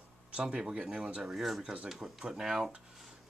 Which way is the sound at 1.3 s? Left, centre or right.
Centre.